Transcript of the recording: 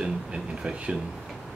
And infection.